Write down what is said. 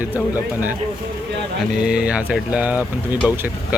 जवला पण आहे आणि ह्या साईडला पण तुम्ही बघू शकता.